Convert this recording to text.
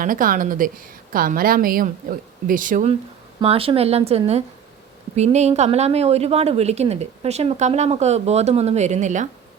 കാണുന്നത്. കമലാമ്മയും വിഷുവും മാഷുമെല്ലാം ചെന്ന് പിന്നെയും കമലാമ്മയെ ഒരുപാട് വിളിക്കുന്നുണ്ട്. പക്ഷെ കമലാമ്മക്ക് ബോധമൊന്നും വരുന്നില്ല.